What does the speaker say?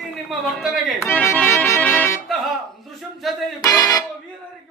ನಿಮ್ಮ ವರ್ತನೆಗೆ ಅಂತಹ ನೃಶಂಸತೆ ವೀರರಿಗೆ.